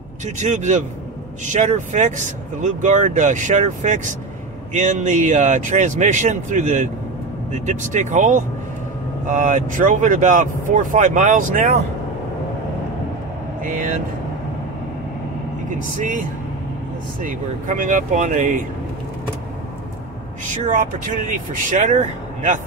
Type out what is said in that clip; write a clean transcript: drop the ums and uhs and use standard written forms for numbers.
Two tubes of Shudder Fix, the Lubegard Shudder Fix, in the transmission through the dipstick hole. Drove it about 4 or 5 miles now, and you can see, let's see, we're coming up on a sure opportunity for shudder.